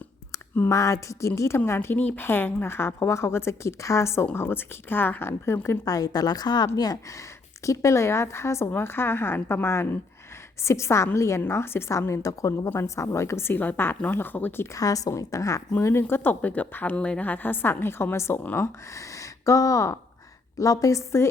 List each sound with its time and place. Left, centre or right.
0.7 s a woman's voice: left
5.6 s a woman's voice: left
14.7 s a woman's voice: left